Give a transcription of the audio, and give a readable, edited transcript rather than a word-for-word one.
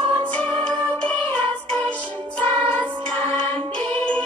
To be as patient as can be.